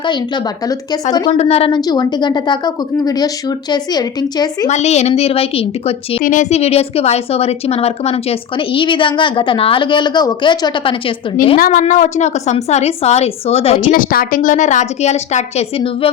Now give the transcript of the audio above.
ఇంట్లో బట్టలు ఉతికేసి 11:30 నుంచి 1 గంట దాకా cooking video shoot చేసి, ఎడిటింగ్ చేసి, మళ్ళీ 8:20కి ఇంటికి వచ్చి తినేసి, వీడియోస్ కి వాయిస్ ఓవర్ ఇచ్చి, మన వర్క్ మనం చేసుకొని, ఈ విధంగా గత 4 ఏళ్లుగా ఒకే చోట పనిచేస్తుంటే, నిన్న మొన్న వచ్చిన ఒక సంసారి, సారీ సోదరి, వచ్చిన స్టార్టింగ్ లోనే రాజకీయాలు స్టార్ట్ చేసి నువ్వే.